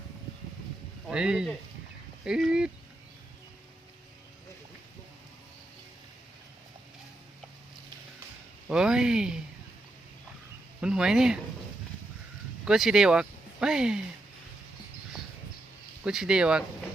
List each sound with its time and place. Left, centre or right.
1.0 s speech: centre
8.7 s speech: centre
10.8 s speech: centre
12.6 s speech: centre
16.0 s speech: centre